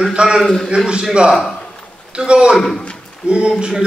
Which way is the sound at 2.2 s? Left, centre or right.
Right.